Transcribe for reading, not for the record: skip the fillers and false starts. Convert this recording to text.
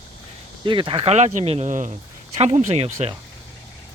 이렇게 다 갈라지면은 상품성이 없어요.